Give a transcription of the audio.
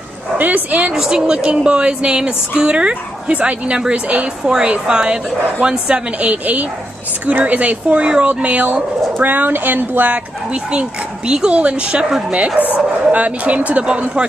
This interesting looking boy's name is Scooter. His ID number is A4851788. Scooter is a 4-year-old male, brown and black, we think beagle and shepherd mix. He came to the Baldwin Park